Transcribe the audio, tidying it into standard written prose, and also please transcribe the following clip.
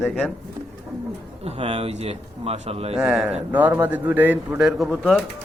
দেখেন। হ্যাঁ, ওই যে মাশাআল্লাহ, এই যে হ্যাঁ, দেখেন। নরমাদি দুইটা ইনপুটের কবুতর।